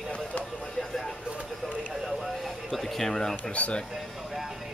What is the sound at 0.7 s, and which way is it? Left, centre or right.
Vehicle, centre.